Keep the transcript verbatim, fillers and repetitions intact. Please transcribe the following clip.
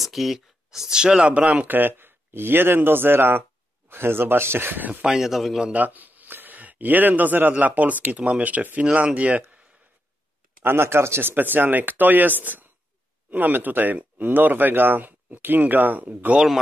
Strzela bramkę jeden do zera. Zobaczcie, fajnie to wygląda. jeden do zera dla Polski. Tu mamy jeszcze Finlandię. A na karcie specjalnej kto jest? Mamy tutaj Norwega, Kinga, Golma.